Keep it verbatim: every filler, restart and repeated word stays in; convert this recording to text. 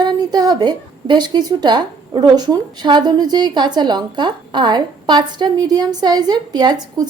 নিতে হবে বেশ কিছুটা রসুন, স্বাদ অনুযায়ী কাঁচা লঙ্কা আর পাঁচটা মিডিয়াম সাইজের পেঁয়াজ কুচি।